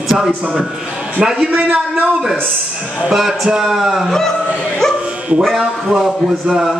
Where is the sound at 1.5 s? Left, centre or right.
Right.